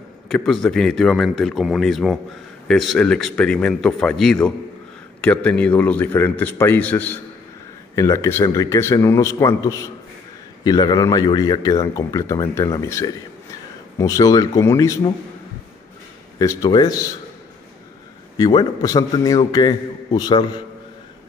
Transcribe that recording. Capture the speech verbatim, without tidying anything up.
Que pues definitivamente el comunismo es el experimento fallido que ha tenido los diferentes países, en la que se enriquecen unos cuantos y la gran mayoría quedan completamente en la miseria. Museo del Comunismo, esto es, y bueno, pues han tenido que usar.